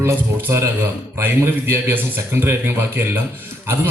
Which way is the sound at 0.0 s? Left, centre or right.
Right.